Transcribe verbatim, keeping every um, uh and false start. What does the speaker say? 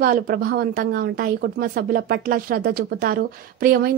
ప్రభావవంతంగా ఉంటాయి. కుటుంబ సభ్యుల పట్ల శ్రద్ధ చూపుతారు. ప్రియమైన